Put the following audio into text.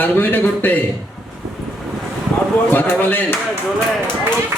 পারবো এটা করতে? কথা বলেন।